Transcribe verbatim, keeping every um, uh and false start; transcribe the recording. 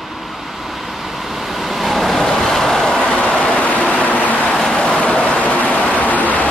(no speech)